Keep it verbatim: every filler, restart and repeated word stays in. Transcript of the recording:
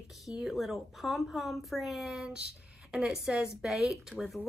Cute little pom-pom fringe, and it says baked with